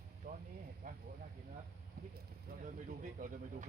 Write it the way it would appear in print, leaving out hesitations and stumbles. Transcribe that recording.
ตอนนี้การหัวน่ากินนะครับพริกเราเดินไปดูพริกเราเดินไปดูพริก